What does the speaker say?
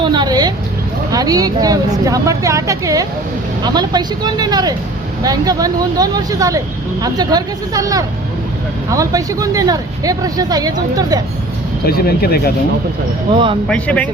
होणार आहे आणि झांबड ते अटक आहे. आम्हाला पैसे कोण देणार आहे? बँका बंद होऊन 2 वर्ष झाले. आमचं घर कसं चालणार? आम्हाला पैसे कोण देणार आहे? हे प्रश्नच आहे, याचं उत्तर द्या. पैसे बँकेत आहे का आता? हो. पैसे.